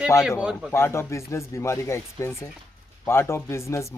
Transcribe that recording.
Part of business बीमारी का expense है, part of business.